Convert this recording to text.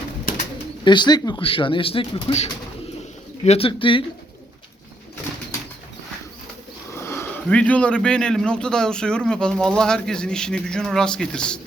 Esnek bir kuş yani. Esnek bir kuş. Yatık değil. Videoları beğenelim. Nokta dahi olsa yorum yapalım. Allah herkesin işini gücünü rast getirsin.